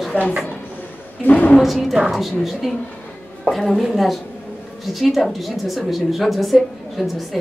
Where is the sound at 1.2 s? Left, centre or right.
Left.